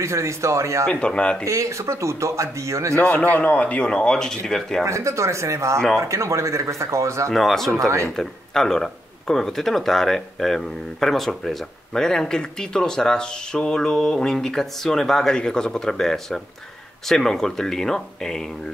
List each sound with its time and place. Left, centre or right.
0.0 s speech: right
0.8 s speech: centre
1.4 s speech: right
3.3 s speech: left; by 4.8 s centre
4.8 s speech: right
5.8 s speech: centre
6.0 s speech: right
7.2 s speech: centre